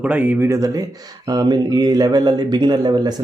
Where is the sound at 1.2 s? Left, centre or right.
Right.